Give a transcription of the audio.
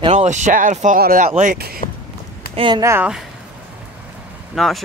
And all the shad fall out of that lake. And now, not sure.